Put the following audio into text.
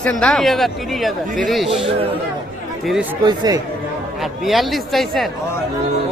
দাম 30 30 কইছে আর 42 চাইছেন।